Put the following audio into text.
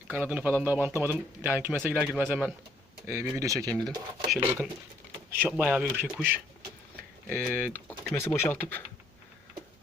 Kanadını falan daha bantlamadım. Yani kümese girer girmez hemen bir video çekeyim dedim. Şöyle bakın. Şu bayağı bir ürkek kuş. Kümesi boşaltıp.